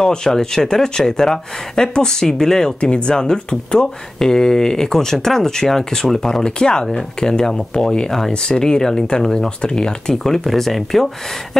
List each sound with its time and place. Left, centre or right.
0.0 s speech: centre
3.1 s speech: left
6.4 s speech: centre
10.1 s speech: centre